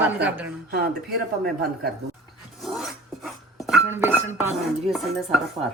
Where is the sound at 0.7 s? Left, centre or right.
Right.